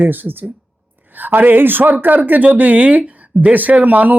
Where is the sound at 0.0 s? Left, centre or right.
Right.